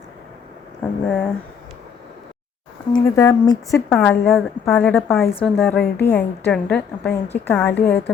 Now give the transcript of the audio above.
അത് അങ്ങനെ ഇതാ മിക്സ്ഡ് പാലട പായസം എന്താ റെഡി ആയിട്ടുണ്ട്. അപ്പോൾ എനിക്ക് കാല്.